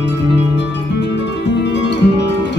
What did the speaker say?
(no speech)